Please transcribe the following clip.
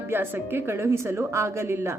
ವಿದ್ಯಾಭ್ಯಾಸಕ್ಕೆ ಕಳುಹಿಸಲು ಆಗಲಿಲ್ಲ.